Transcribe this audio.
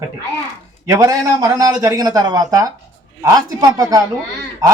ఒకటి, ఎవరైనా మరణాలు జరిగిన తర్వాత ఆస్తి పంపకాలు.